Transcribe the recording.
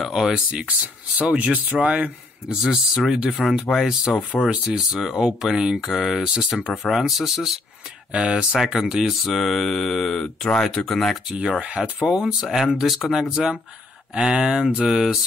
OS X. So just try these three different ways. So first is opening system preferences. Second is try to connect your headphones and disconnect them. And